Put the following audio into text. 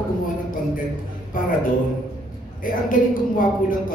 Gumawa ng content para doon. Eh, ang galing gumawa po ng